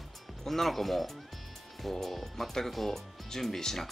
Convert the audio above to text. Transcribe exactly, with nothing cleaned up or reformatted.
女の子もこう全くこう準備しなく。